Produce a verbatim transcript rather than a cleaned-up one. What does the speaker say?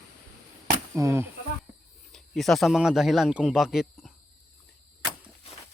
Mm. Isa sa mga dahilan kung bakit.